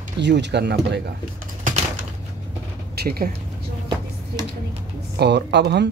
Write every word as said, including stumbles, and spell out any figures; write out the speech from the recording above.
Use करना पड़ेगा, ठीक है। चौंतीस तिरपन इक्कीस। और अब हम।